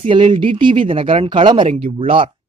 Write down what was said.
அரசியலில் டிடிவி தினகரன் களமிறங்கியுள்ளார்.